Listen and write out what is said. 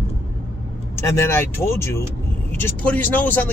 And then I told you, you just put his nose on the